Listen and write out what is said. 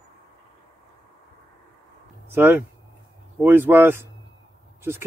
So, always worth just